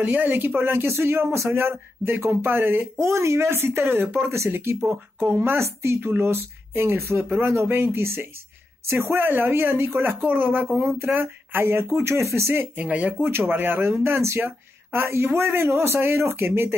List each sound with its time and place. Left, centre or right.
0.0 s speech: right
10.2 s speech: right
12.7 s speech: right